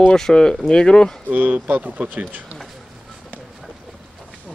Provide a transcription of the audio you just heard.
Și negru? 4 pe 5.